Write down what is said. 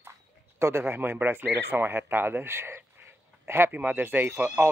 Todas as mães brasileiras são arretadas. Happy Mother's Day for all.